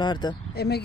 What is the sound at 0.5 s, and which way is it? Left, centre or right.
Speech, left.